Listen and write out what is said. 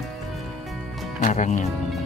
Arangnya teman-teman.